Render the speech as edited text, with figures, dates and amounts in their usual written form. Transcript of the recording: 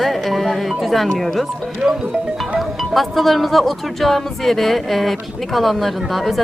Düzenliyoruz. Hastalarımıza oturacağımız yere piknik alanlarında özel